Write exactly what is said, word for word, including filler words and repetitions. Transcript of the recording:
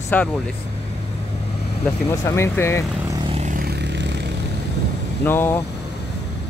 Árboles. Lastimosamente no.